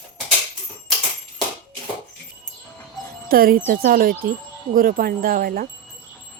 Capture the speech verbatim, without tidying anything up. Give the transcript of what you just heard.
तर इथं चालू आहे ती गुरं पाणी दावायला.